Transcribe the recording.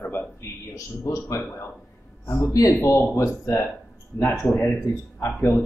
For about 3 years, so it goes quite well. And we've been involved with natural heritage, archaeology.